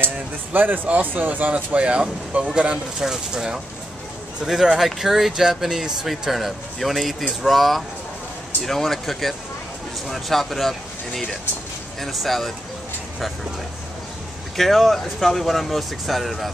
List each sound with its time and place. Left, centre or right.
0.0 s speech: right
1.5 s speech: right; by 12.5 s centre
14.6 s speech: centre